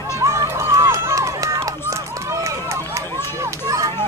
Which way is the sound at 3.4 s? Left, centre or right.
Right.